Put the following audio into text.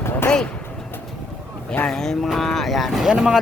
Okay. Ayan, yung mga, ayan ang mga.